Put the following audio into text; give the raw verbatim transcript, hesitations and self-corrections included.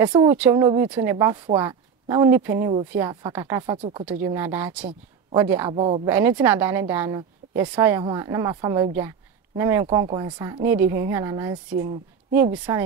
Yɛsɛ wotwam na obi to ne bafo a, na wo ni panin wɔ fie a, fa kakra fa to kotodwe mu na daakye wɔde abɔ wɔ brɛ. Ɛno nti na daa ne daa no yɛsoa yɛn ho a, na mafa m'adwa na me nkɔnkɔnsa na yɛde hwehwɛ nanansie mu na yɛbisa no.